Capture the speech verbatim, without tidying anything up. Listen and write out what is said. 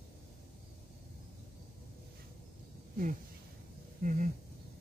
Mm. Mm-hmm.